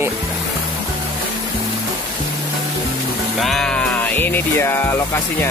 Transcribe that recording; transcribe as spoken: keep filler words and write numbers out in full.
Nah, ini dia lokasinya.